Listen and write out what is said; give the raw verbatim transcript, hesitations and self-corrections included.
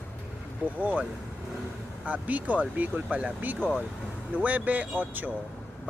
Bohol. Ah, Bicol, Bicol pala, Bicol, nine eight.